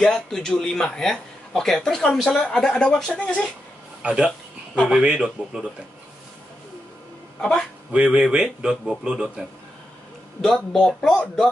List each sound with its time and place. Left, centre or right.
0.0 s a man's voice: centre
4.0 s speech: centre
7.9 s speech: centre
10.4 s a man's voice: centre